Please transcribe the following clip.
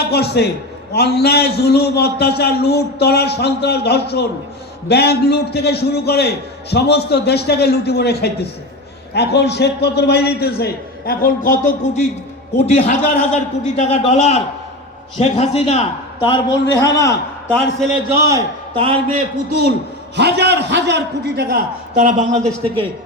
করছে অন্যায়, জুলুম, অত্যাচার, লুট, তরার, সন্ত্রাস, ধর্ষণ, ব্যাংক লুট থেকে শুরু করে সমস্ত দেশটাকে লুটে পড়ে খাইতেছে। এখন শ্বেতপত্র বাইরেতেছে, এখন কত কোটি কোটি, হাজার হাজার কোটি টাকা ডলার শেখ হাসিনা, তার বোন রেহানা, তার ছেলে জয়, তার মেয়ে পুতুল, হাজার হাজার কোটি টাকা তারা বাংলাদেশ থেকে।